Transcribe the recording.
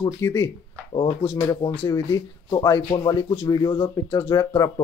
Shoot की थी और कुछ मेरे फ़ोन से हुई थी, तो आईफोन वाली कुछ वीडियोज़ और पिक्चर्स जो है करप्ट।